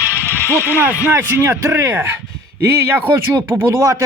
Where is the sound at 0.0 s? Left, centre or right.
Left.